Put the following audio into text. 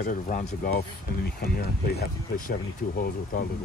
Competitive rounds of golf, and then you come here and have to play 72 holes with all the